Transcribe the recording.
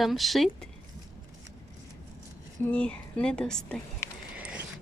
Самшит? Ні, не достає.